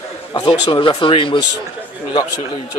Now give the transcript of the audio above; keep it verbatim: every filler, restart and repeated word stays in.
I thought some of the refereeing was, was absolutely just.